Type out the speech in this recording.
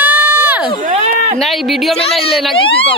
नहीं, वीडियो में नहीं लेना किसी को।